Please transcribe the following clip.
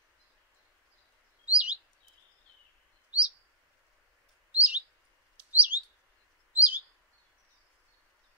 (no speech)